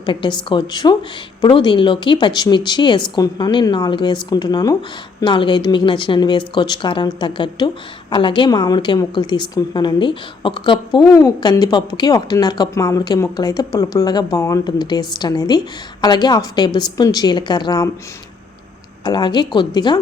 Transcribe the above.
పెట్టేసుకోవచ్చు. ఇప్పుడు దీనిలోకి పచ్చిమిర్చి వేసుకుంటున్నాను. నేను 4 వేసుకుంటున్నాను. 4-5 మీకు నచ్చినన్ని వేసుకోవచ్చు కారానికి తగ్గట్టు. అలాగే మామిడికాయ ముక్కలు తీసుకుంటున్నానండి. ఒక కప్పు కందిపప్పుకి 1.5 కప్పు మామిడికాయ ముక్కలు అయితే పుల్ల పుల్లగా బాగుంటుంది టేస్ట్ అనేది. అలాగే half table spoon జీలకర్ర, అలాగే కొద్దిగా.